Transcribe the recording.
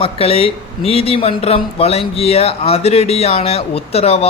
மக்களே, நீதிமன்றம் வழங்கிய அதிரடியான உத்தரவால்.